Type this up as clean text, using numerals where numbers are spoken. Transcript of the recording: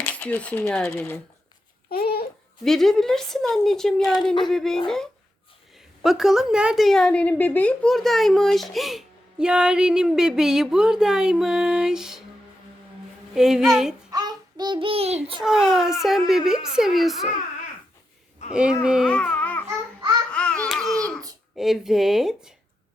İstiyorsun Yaren'in. Verebilirsin anneciğim Yaren'e bebeğine. Bakalım nerede Yaren'in bebeği? Buradaymış. Yaren'in bebeği buradaymış. Evet. Bebek. Aa, sen bebeği mi seviyorsun? Evet. Bebek. Evet.